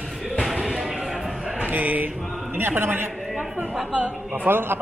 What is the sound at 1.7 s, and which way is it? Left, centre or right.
Chant, right.